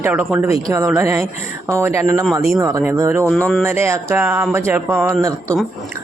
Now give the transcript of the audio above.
അവിടെ കൊണ്ട് വയ്ക്കും. അതുകൊണ്ട് ഞാൻ രണ്ടെണ്ണം മതി എന്ന് പറഞ്ഞത്. ഒരു 1-1.5 ഒക്കെ ആകുമ്പോൾ ചിലപ്പോൾ നിർത്തും.